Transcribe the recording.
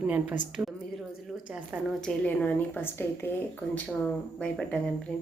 నేను ఫస్ట్ 9 రోజులు చేస్తాను చేయలేను అని ఫస్ట్ అయితే కొంచెం భయపడ్డాను కానీ ఫ్రెండ్స్.